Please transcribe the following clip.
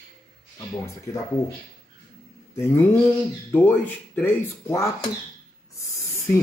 Tá bom, isso aqui dá por... Tem 1, 2, 3, 4, 5.